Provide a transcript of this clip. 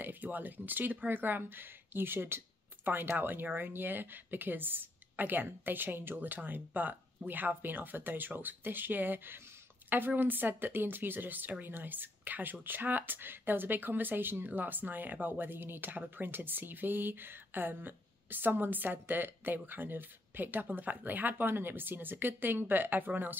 If you are looking to do the programme, you should find out in your own year because, again, they change all the time, but we have been offered those roles for this year. Everyone said that the interviews are just a really nice casual chat. There was a big conversation last night about whether you need to have a printed CV. Someone said that they were kind of picked up on the fact that they had one and it was seen as a good thing, but everyone else